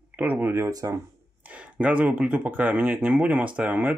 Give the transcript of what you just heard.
Тоже буду делать сам. Газовую плиту пока менять не будем, оставим.